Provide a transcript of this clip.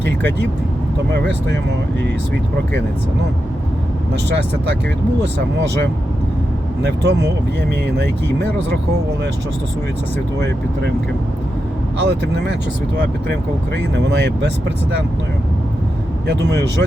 Кілька діб, то ми вистоїмо і світ прокинеться. Ну, на щастя, так і відбулося. Може, не в тому об'ємі, на який ми розраховували, що стосується світової підтримки. Але тим не менше, світова підтримка України, вона є безпрецедентною. Я думаю, жодні